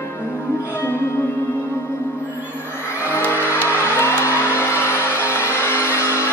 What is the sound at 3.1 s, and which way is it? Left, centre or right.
Music, left.